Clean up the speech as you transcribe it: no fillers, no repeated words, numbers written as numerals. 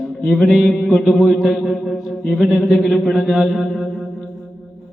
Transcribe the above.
ഇവനെയും കൊണ്ടുപോയിട്ട് ഇവൻ എന്തെങ്കിലും പിണഞ്ഞാൽ.